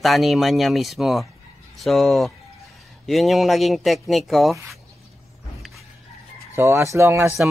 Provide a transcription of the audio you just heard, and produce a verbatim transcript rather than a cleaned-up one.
Taniman niya mismo. So, yun yung naging technique ko. So, as long as na